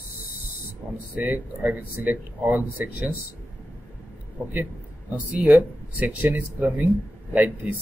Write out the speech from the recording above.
One sec, I will select all the sections. Okay, now see here, section is coming like this.